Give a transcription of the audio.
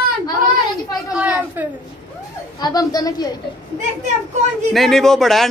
अब हम दोनों की फाइट होनी है। अब हम दोनों की होगी। देखते हैं अब कौन जीता। नहीं, वो बड़ा है।